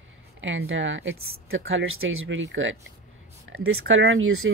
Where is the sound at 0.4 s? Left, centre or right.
Right.